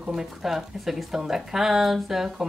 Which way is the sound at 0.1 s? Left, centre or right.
Centre.